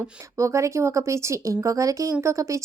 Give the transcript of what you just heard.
ఒకరికి ఒక పిచ్చి, ఇంకొకరికి ఇంకొక పిచ్చి.